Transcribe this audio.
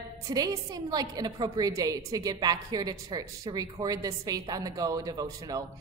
Today seemed like an appropriate day to get back here to church to record this Faith on the Go devotional.